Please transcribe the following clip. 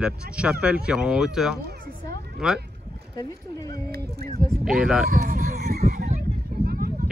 La petite chapelle qui est en hauteur. C'est ça? Ouais. T'as vu tous les oiseaux? Et là.